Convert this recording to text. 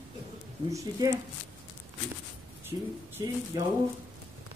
Müşrike, çi gavur.